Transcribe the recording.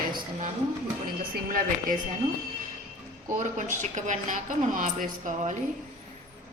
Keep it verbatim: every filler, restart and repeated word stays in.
వేస్తున్నాను. ఇప్పుడు ఇంకా సిమ్లో పెట్టేశాను. కూర కొంచెం చిక్కబడినాక మనం ఆపేసుకోవాలి.